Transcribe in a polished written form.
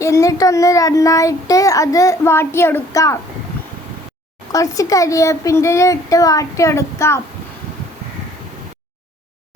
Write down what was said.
എന്നിട്ടൊന്ന് നന്നായിട്ട് അത് വാട്ടിയെടുക്കാം. കുറച്ച് കരിവേപ്പിന്റെ ഇട്ട് വാട്ടിയെടുക്കാം.